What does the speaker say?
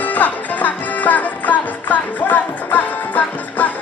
Pa, pa, pa, pa, pa, pa, pa, pa, pa.